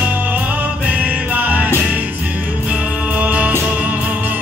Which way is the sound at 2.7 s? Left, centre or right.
Right.